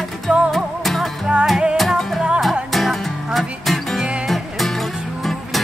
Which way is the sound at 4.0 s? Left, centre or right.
Centre.